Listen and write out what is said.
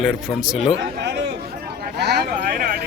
Friends.